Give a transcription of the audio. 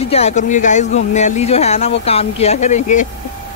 जाया करूँगी गाइस घूमने, अली जो है ना वो काम किया करेंगे।